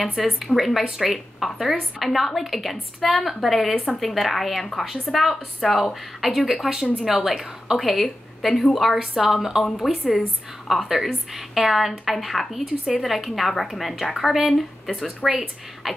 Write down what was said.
Written by straight authors. I'm not like against them, but it is something that I am cautious about. So I do get questions, you know, like, okay, then who are some own voices authors? And I'm happy to say that I can now recommend Jack Harbon. This was great. I